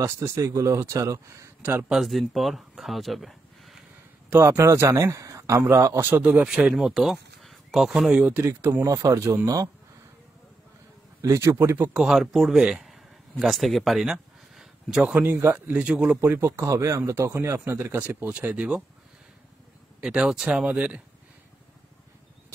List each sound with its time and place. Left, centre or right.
0.0 s speech: right
1.6 s speech: right
1.9 s speech: centre
4.3 s speech: right
5.9 s speech: right
6.4 s speech: centre
8.5 s speech: right
11.1 s speech: right
11.9 s speech: centre
16.2 s speech: right
17.9 s speech: right
20.0 s speech: centre